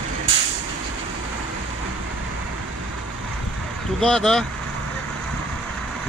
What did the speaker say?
Туда, да?